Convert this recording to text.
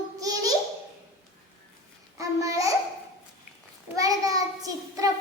ബുക്കിൽ നമ്മള് ഇവിടെ ചിത്രം.